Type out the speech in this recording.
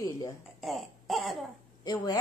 Filha? É, era. Eu